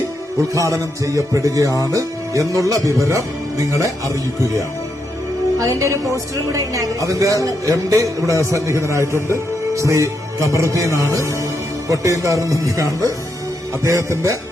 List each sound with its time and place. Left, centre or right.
0.5 s speech: right